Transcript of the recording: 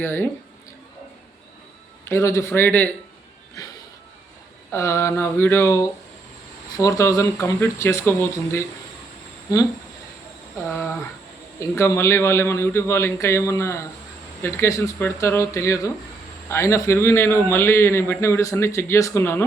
ఈరోజు ఫ్రైడే. నా video 4000 complete చేసుకోబోతుంది. ఇంకా మళ్ళీ వాళ్ళు ఏమైనా యూట్యూబ్ వాళ్ళు ఇంకా ఏమన్నా డెడికేషన్స్ పెడతారో తెలియదు. అయినా ఫిర్వి నేను మళ్ళీ నేను పెట్టిన వీడియోస్ అన్నీ చెక్ చేసుకున్నాను.